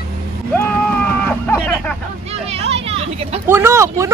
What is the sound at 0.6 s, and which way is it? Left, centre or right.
Vehicle, centre.